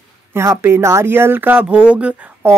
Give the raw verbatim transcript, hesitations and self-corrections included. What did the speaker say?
यहाँ पे नारियल का भोग और।